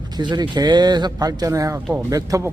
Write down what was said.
기술이 계속 발전해 갖고 맥토복.